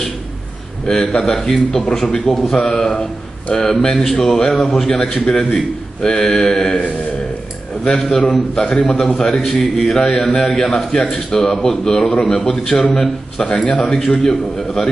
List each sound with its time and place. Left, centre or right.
0.8 s a man's voice: centre
7.8 s a man's voice: centre